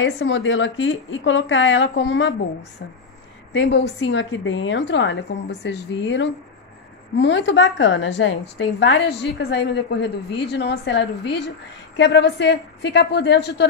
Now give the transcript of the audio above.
Esse modelo aqui e colocar ela como uma bolsa. Tem bolsinho aqui dentro, olha, como vocês viram. Muito bacana, gente. Tem várias dicas aí no decorrer do vídeo, não acelera o vídeo, que é pra você ficar por dentro de toda.